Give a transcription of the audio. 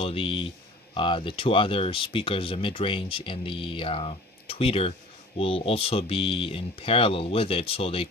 The two other speakers, the mid-range and the tweeter, will also be in parallel with it, so they